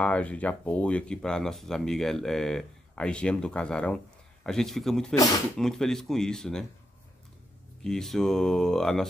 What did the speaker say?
De apoio aqui para nossas amigas, a IGM do Casarão. A gente fica muito feliz com isso, né? Que isso, a nossa